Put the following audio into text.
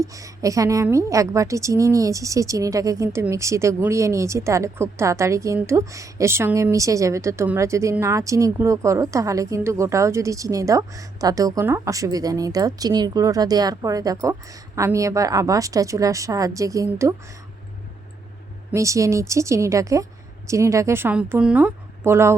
এখানে আমি এক বাটি চিনি নিয়েছি, সেই চিনিটাকে কিন্তু মিক্সিতে গুঁড়িয়ে নিয়েছি, তাহলে খুব তাড়াতাড়ি কিন্তু এর সঙ্গে মিশে যাবে। তো তোমরা যদি না চিনি গুঁড়ো করো তাহলে কিন্তু গোটাও যদি চিনি দাও তাতেও কোনো অসুবিধা নেই। দাও চিনির গুঁড়োটা দেওয়ার পরে দেখো আমি এবার আবার স্প্যাচুলার সাহায্যে কিন্তু মিশিয়ে নিচ্ছি চিনিটাকে। চিনিটাকে সম্পূর্ণ পোলাও।